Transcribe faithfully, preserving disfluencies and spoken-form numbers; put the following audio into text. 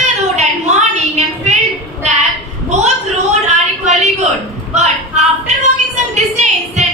The road at morning and felt that both roads are equally good. But after walking some distance,